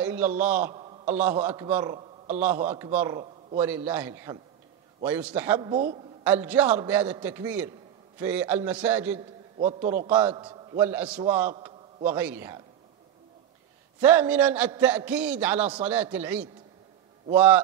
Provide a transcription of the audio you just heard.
إلا الله، الله أكبر، الله أكبر، ولله الحمد. ويستحب الجهر بهذا التكبير في المساجد والطرقات والأسواق وغيرها. ثامنا، التأكيد على صلاة العيد.